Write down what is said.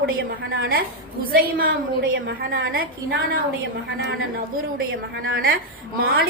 உடைய மகனான குசைமாவுடைய மகனான கினானாவுடைய மகனான நதுருடைய மகனான மாலிக்.